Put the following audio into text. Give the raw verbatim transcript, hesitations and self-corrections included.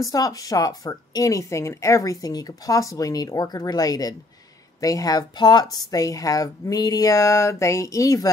One-stop shop for anything and everything you could possibly need orchid related. They have pots, they have media, they even